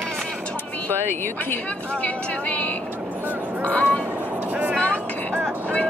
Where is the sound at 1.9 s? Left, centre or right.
Left.